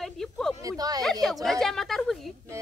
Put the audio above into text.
Wendi ipkomuny. Kekure Chematar wiki.